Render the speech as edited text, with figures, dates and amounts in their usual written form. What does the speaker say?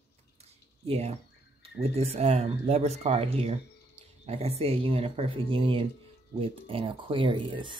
Yeah, with this Lover's card here, like I said, you're in a perfect union with an Aquarius.